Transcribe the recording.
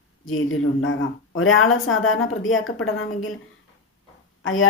ജയിലിലുണ്ടാകാം. ഒരാൾ സാധാരണ പ്രതിയാക്കപ്പെടണമെങ്കിൽ അയാൾ.